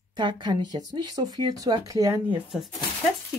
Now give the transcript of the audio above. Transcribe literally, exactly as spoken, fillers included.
Da kann ich jetzt nicht so viel zu erklären. Hier ist das Befestigungsmittel.